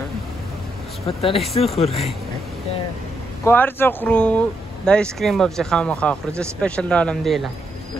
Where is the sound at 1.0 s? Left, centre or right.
Centre.